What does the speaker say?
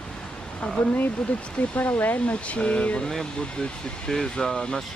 А вони будуть йти паралельно чи Вони будуть йти за нашою.